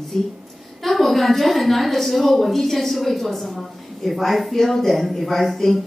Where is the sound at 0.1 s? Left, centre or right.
Centre.